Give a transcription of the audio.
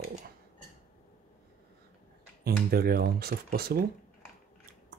In the realms of possible.